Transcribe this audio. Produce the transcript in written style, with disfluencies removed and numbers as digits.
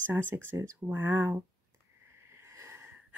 Sussexes. Wow.